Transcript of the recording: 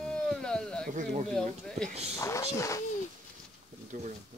Oh là là, que merveille.